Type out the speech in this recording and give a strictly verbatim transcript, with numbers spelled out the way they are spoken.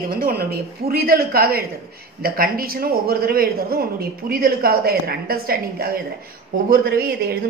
இது வந்து உன்னுடைய புரிதலுக்காக எழுதுறது. இந்த கண்டிஷனும் ஒவ்வொரு தடவை எழுதுறதும் உன்னுடைய புரிதலுக்காக தான் எழுதுறேன், அண்டர்ஸ்டாண்டிங்காக எழுதுறேன். ஒவ்வொரு தடவையும் இதை எழுதணும்.